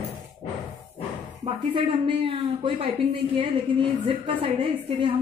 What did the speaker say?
बाकी साइड हमने कोई पाइपिंग नहीं किया है, लेकिन ये जिप का साइड है, इसके लिए हम।